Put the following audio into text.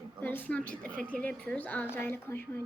Böyle Snapchat efektleri yapıyoruz. Azra ile konuşma.